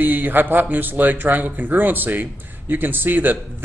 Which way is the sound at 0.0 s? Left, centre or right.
Right.